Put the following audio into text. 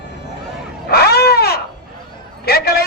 కేకలే.